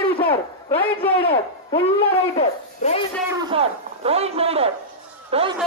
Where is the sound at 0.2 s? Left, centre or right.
Centre.